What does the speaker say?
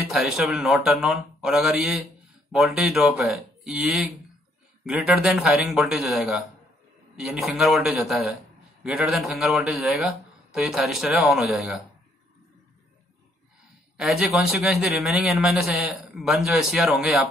Thyristor will not turn on. और अगर ये वोल्टेज ड्रॉप है ये greater than firing voltage हो जाएगा, यानी फिंगर वोल्टेज होता है, greater than finger voltage हो जाएगा तो ये थायरिस्टर है ऑन हो जाएगा। As a consequence the remaining n-1 जो SCR होंगे यहाँ।